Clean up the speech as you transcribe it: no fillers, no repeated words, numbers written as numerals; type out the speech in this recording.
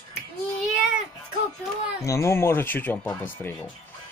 Нет, Скорпион. Ну, может, чуть он побыстрее был.